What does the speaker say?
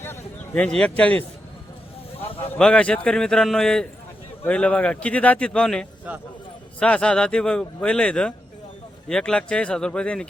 यांची 41. बघा शेतकरी मित्रांनो, हे बैल बघा. किती दातीत पाहुणे? सहा सहा दाती बैल आहेत. 1,40,000 रुपये त्यांनी.